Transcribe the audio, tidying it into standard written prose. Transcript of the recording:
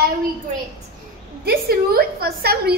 Very great. This route, for some reason,